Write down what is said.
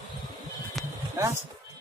Hah?